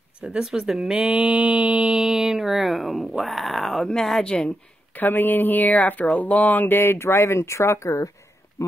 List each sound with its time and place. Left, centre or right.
0.2 s speech: centre
0.9 s mantra: centre
1.9 s speech: centre
4.9 s speech: left